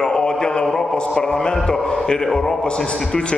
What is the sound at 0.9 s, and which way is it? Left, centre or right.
Speech, centre.